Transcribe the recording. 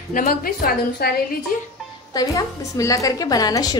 नमक भी स्वाद अनुसार ले लीजिए। तभी हम बिस्मिल्लाह करके बनाना शुरू।